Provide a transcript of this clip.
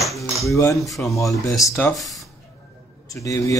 Hello everyone from All Best Stuff. Today we